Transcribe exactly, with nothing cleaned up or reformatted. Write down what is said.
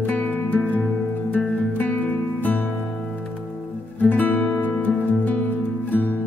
(no speech)